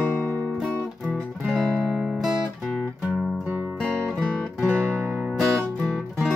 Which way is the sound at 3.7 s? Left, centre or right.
Centre.